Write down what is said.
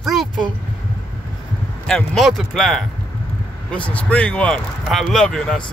Fruitful and multiply with some spring water. I love you, and I see.